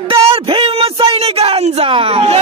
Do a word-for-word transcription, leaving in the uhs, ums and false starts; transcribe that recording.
तर भीम सैनिकांचा.